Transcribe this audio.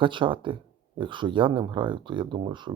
Качати. Якщо я ним граю, то я думаю, що